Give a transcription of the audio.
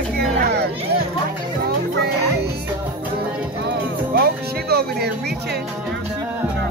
Look at her. So brave. Oh, she's over there reaching.